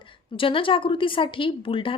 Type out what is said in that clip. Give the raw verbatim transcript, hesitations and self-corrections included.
जनजागृतीसाठी बुलढाणा.